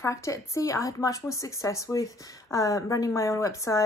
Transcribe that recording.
Etsy. I had much more success with running my own website.